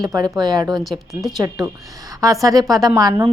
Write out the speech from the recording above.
పడిపోయాడు అని చెప్తుంది చెట్టు. సరే పద మా అన్ను.